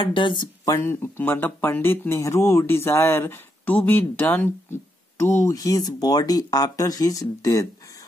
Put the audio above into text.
Does मतलब Pandit Nehru desire to be done to his body after his death?